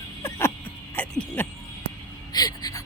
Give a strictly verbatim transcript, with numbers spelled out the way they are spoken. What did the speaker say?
Sige na.